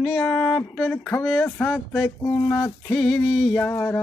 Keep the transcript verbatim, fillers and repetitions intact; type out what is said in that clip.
दुनिया पिन खवेसा ते को ना थीवी यारा।